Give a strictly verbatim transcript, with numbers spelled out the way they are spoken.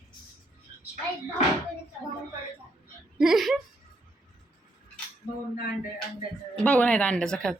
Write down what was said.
भाऊ नाही अंड्याचा खात.